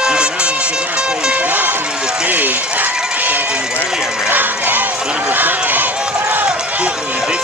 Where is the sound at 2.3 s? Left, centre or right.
Right.